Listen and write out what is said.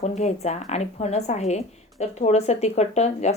घ्यायचा आणि फणस आहे तर थोडंसं तिखट जास्त.